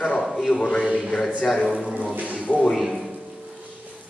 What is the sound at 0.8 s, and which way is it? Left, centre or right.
Speech, right.